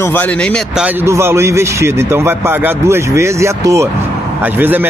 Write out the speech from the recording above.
Não vale nem metade do valor investido, então vai pagar duas vezes e à toa. Às vezes é